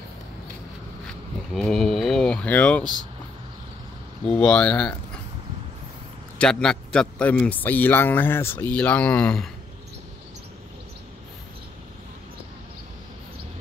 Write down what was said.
โอ้โห เฮลส์ บูบอยนะฮะ จัดหนักจัดเต็ม4 ลังนะฮะ4 ลัง